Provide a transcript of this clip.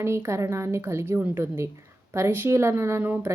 ప్రమాణీకరణాన్ని కలిగి ఉంటుంది. పరిశీలనలను.